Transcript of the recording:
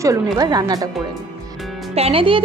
চলুন এবার রান্নাটা করে নিই। প্যানে দিয়ে।